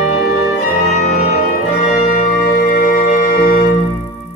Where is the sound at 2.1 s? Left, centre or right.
Left.